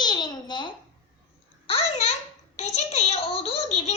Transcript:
Yerinde aynen peçeteye olduğu gibi.